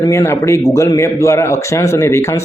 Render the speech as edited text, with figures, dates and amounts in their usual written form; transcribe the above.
દરમિયાન આપણે Google map દ્વારા અક્ષાંશ અને રેખાંશ.